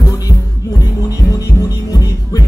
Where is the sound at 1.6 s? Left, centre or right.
Left.